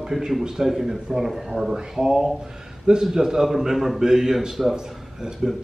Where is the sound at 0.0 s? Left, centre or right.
Centre.